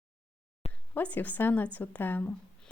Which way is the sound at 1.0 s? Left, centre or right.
Left.